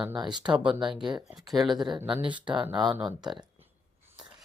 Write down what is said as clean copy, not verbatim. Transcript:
ಇಷ್ಟ ಬಂದಂಗೆ ಕೇಳಿದ್ರೆ ನನ್ನಿಷ್ಟ ನಾನು ಅಂತಾರೆ.